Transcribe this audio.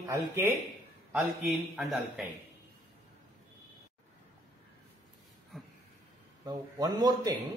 Alkane, alkene and alkyne. Now one more thing.